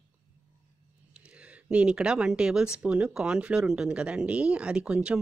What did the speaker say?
నేను ఇక్కడ 1 table spoon cornflour ఉంటుంది కదండి, అది కొంచెం.